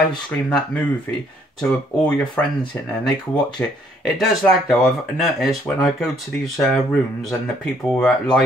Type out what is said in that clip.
Livestream that movie to all your friends in there and they can watch it. It does lag though. I've noticed when I go to these rooms and the people are live.